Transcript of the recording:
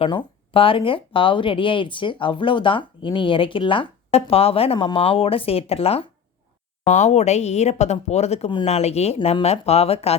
பாருங்கள், பாவு ரெடி ஆயிடுச்சு. அவ்வளவுதான். இனி இறக்கிடலாம். பாவை நம்ம மாவோடு சேர்த்துடலாம். மாவோட ஈரப்பதம் போகிறதுக்கு முன்னாலேயே நம்ம பாவை.